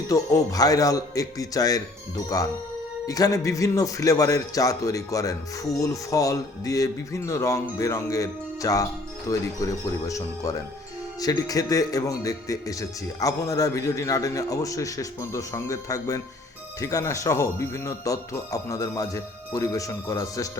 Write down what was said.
ও viral একটি চায়ের দোকান। এখানে বিভিন্ন ফ্লেভারের চা তৈরি করেন, ফুল ফল দিয়ে বিভিন্ন রং বেরঙের চা তৈরি করে পরিবেশন করেন। সেটি খেতে এবং দেখতে এসেছি। আপনারা ভিডিওটি না টেনে অবশ্যই শেষ পর্যন্ত সঙ্গে থাকবেন। ঠিকানা সহ বিভিন্ন তথ্য আপনাদের মাঝে পরিবেশন করার চেষ্টা।